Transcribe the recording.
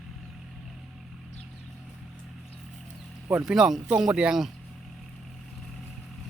ส่วนพี่น้องจ้งมดแดง